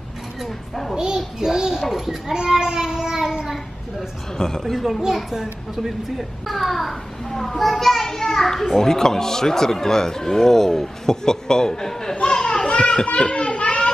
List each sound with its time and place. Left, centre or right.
0.9 s a child's voice: centre
2.3 s a sound: centre
4.4 s a child's voice: centre
5.3 s a child's voice: centre
12.2 s children playing: centre